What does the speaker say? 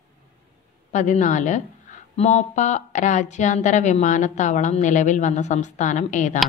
14. മോപ്പ രാജ്യാന്തര വിമാനത്താവളം നിലവിൽ വന്ന സംസ്ഥാനം ഏതാണ്?